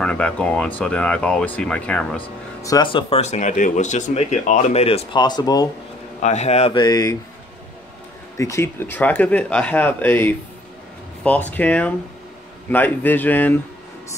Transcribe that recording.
Turn it back on, so then I can always see my cameras. So that's the first thing I did, was just make it automated as possible. I have a, to keep track of it, I have a Foscam night vision.